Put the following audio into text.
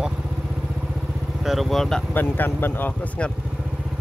អស់តែរវល់ដាក់បិណ្ឌកាន់បិណ្ឌអស់ក៏ស្ងាត់។